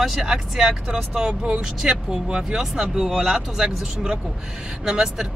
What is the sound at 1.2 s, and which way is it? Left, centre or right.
Speech, right.